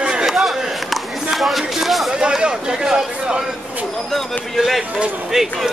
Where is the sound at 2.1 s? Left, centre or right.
Centre.